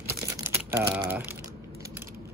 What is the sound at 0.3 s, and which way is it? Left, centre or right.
Typing, centre.